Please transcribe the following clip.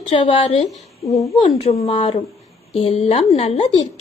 ஏற்றவாறு ஒவ்வொன்றும் மாறும். எல்லாம் நல்லதிற்கே.